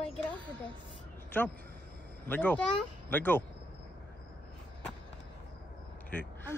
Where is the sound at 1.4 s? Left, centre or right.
Centre.